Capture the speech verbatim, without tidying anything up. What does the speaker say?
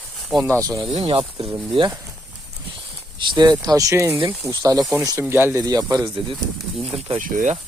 Ondan sonra dedim yaptırırım diye. İşte Taşo'ya indim. Ustayla konuştum, gel dedi, yaparız dedi. İndim Taşo'ya.